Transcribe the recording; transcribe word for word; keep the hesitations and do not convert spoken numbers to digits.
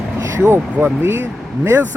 Щоб вони не.